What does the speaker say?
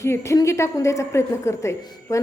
ही ठिणगी टाकून द्यायचा प्रयत्न करतंय. पण.